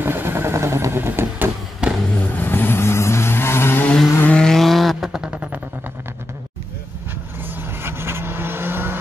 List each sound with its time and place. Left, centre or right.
0.0 s vehicle: right
1.8 s vehicle: centre
2.1 s vehicle: left
4.2 s vehicle: centre
7.8 s vehicle: right